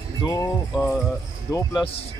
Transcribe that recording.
2 plus.